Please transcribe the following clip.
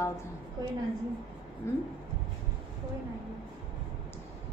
था। कोई ना जी। हम्म? कोई ना जी।